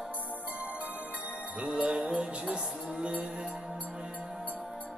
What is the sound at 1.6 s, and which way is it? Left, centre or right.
Music, centre.